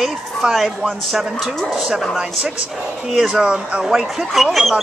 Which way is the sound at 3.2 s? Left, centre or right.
Right.